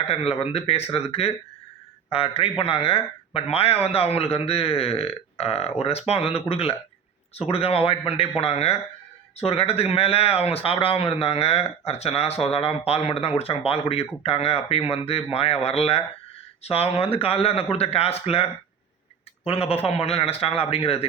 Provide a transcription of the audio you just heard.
பேட்டர்னில் வந்து பேசுகிறதுக்கு ட்ரை பண்ணாங்க. பட் மாயா வந்து அவங்களுக்கு வந்து ஒரு ரெஸ்பான்ஸ் வந்து கொடுக்கல. ஸோ கொடுக்காம அவாய்ட் பண்ணிட்டே போனாங்க. ஸோ ஒரு கட்டத்துக்கு மேலே அவங்க சாப்பிடாம இருந்தாங்க அர்ச்சனா. ஸோ அதெல்லாம் பால் மட்டும் தான் குடித்தாங்க. பால் குடிக்க கூப்பிட்டாங்க. அப்பயும் வந்து மாயா வரல. ஸோ அவங்க வந்து காலைல அந்த கொடுத்த டாஸ்கில் ஒழுங்காக பர்ஃபார்ம் பண்ணல நினச்சிட்டாங்களா அப்படிங்கிறது.